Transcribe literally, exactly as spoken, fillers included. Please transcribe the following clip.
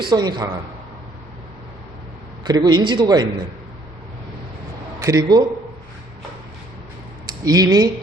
성이 강한, 그리고 인지도가 있는, 그리고 이미.